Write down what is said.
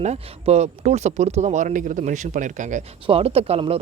இப்போ டூல்ஸை பொறுத்து தான் வாரண்டிங்கிறது மென்ஷன் பண்ணியிருக்காங்க. ஸோ அடுத்த காலமில்.